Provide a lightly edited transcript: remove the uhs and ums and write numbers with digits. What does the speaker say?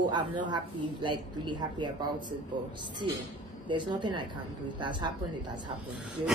I'm not happy, like really happy about it, but still, there's nothing I can do. It has happened, it has happened.